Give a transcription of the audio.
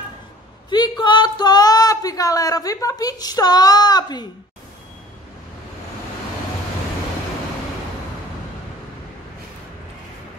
Ficou top, galera. Vem pra Pit Stop.